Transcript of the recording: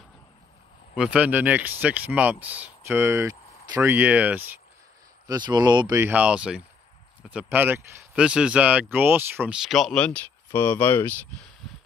Within the next 6 months to 3 years, this will all be housing. It's a paddock. This is a gorse from Scotland, for those.